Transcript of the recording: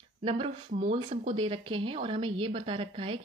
Number of moles हमको दे रखे हैं और हमें ये बता रखा है।